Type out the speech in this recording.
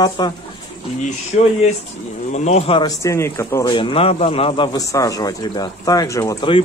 И еще есть много растений, которые надо высаживать, ребят. Также вот рыб.